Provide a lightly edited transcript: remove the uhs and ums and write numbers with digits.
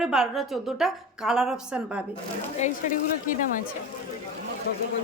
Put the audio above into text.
12টা 14টা colour option পাবে। এই শাড়িগুলো কী দাম আছে?